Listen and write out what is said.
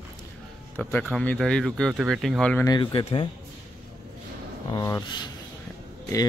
तब तक हम इधर ही रुके हुए थे, वेटिंग हॉल में नहीं रुके थे। और ये।